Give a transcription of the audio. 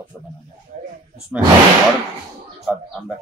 पत्र बनाना है, उसमें का वर्ग का ध्यान रखना।